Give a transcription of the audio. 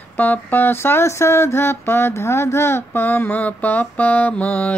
पा पा सा सा धा पा धा धा पा मा पा पा मा।